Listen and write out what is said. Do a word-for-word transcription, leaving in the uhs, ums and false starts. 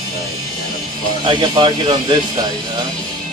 Right. And a park. I can park it on this side, huh?